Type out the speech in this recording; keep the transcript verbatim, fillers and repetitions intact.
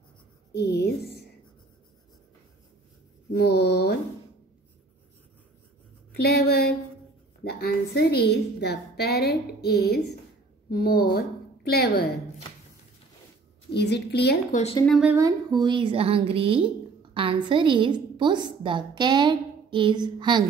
Is more clever. The answer is the parrot is more clever. Is it clear? Question number one, who is hungry? Answer is Puss the cat is hungry.